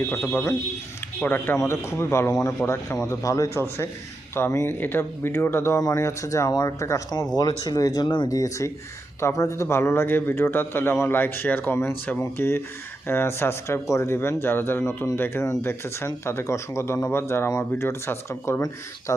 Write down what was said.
করতে পারবেন। প্রোডাক্টটা আমাদের খুবই ভালো মানের প্রোডাক্ট, আমাদের ভালোই চলছে। তো আমি এটা ভিডিওটা দেওয়ার মানে হচ্ছে যে আমার একটা কাস্টমার বলেছিল, এই জন্য আমি দিয়েছি। তো আপনার যদি ভালো লাগে ভিডিওটা, তাহলে আমার like, share, comments এবং কি সাবস্ক্রাইব করে দিবেন। যারা যারা নতুন দেখতেছেন তাদেরকে অসংখ্য ধন্যবাদ। যারা আমার ভিডিওটা সাবস্ক্রাইব করবেন।